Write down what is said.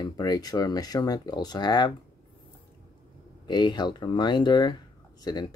Temperature measurement we also have. Okay, health reminder, sedentary.